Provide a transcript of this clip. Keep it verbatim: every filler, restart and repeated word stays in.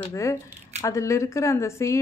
அதில் இருக்கிற அந்த சீ.